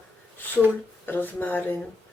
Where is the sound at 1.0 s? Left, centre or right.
Left.